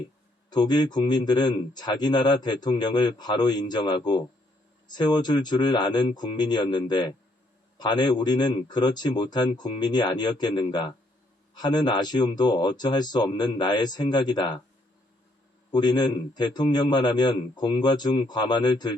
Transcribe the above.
독일 국민들은 자기 나라 대통령을 바로 인정하고 세워줄 줄을 아는 국민이었는데 반해 우리는 그렇지 못한 국민이 아니었겠는가 하는 아쉬움도 어쩌할 수 없는 나의 생각이다. 우리는 대통령만 하면 공과 중 과만을 들.